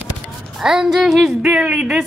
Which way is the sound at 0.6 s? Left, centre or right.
Centre.